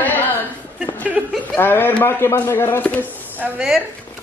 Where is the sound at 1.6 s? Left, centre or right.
Left.